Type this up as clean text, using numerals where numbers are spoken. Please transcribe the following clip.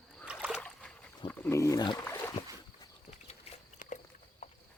ตรงนี้นะครับ